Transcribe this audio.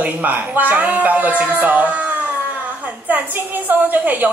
以买，相当的轻松。很赞，轻轻松松就可以拥。